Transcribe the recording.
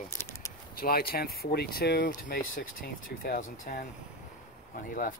July 10th, 42 to May 16th, 2010, when he left.